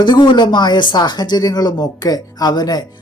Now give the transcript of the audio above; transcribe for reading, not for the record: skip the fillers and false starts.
പ്രതികൂലമായ സാഹചര്യങ്ങളുമൊക്കെ അവനെ